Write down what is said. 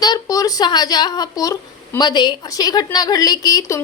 सिकंदरपूर शहाजहापूरमध्ये अशी घटना घडली की.